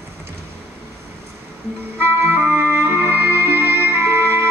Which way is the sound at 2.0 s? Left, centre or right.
Right.